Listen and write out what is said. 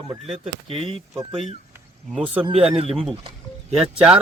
म्हटले तर केळी, पपई, मोसंबी आणि लिंबू या चार.